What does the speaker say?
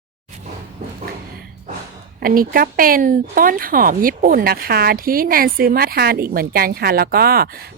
อันนี้ก็เป็นต้นหอมญี่ปุ่นนะคะ ที่แนนซื้อมาทานอีกเหมือนกันค่ะ แล้วก็